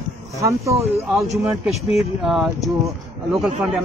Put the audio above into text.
हम तो all Jammu and Kashmir जो लोकल फंड।